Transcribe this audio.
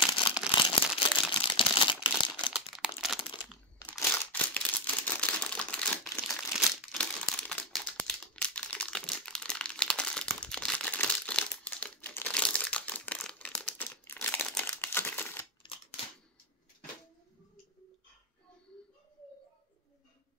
(no speech)